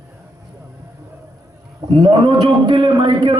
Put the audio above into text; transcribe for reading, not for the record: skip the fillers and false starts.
মনোযোগ দিলে মাইকের।